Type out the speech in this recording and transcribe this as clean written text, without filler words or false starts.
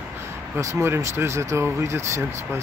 Посмотрим, что из этого выйдет. Всем спасибо.